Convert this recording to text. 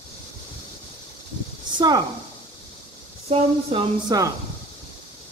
Sam. Sam, Sam, Sam.